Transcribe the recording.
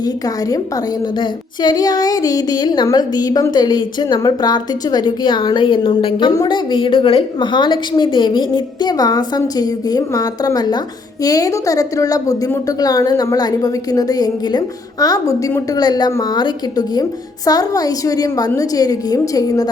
ഈ കാര്യം പറയുന്നത്. ശരിയായ രീതിയിൽ നമ്മൾ ദീപം തെളിയിച്ച് നമ്മൾ പ്രാർത്ഥിച്ചു വരികയാണ് എന്നുണ്ടെങ്കിൽ നമ്മുടെ വീടുകളിൽ മഹാലക്ഷ്മി ദേവി നിത്യവാസം ചെയ്യുകയും മാത്രമല്ല ഏതു തരത്തിലുള്ള ബുദ്ധിമുട്ടുകളാണ് നമ്മൾ അനുഭവിക്കുന്നത് എങ്കിലും ആ ബുദ്ധിമുട്ടുകളെല്ലാം മാറിക്കിട്ടുകയും സർവ്വ ഐശ്വര്യം വന്നു ചേരുകയും ചെയ്യുന്നതാണ്.